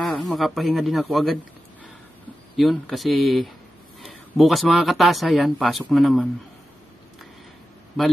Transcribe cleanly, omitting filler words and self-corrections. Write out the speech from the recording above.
Makapahinga din ako agad. Yun, kasi bukas mga katasa yan, pasok na naman.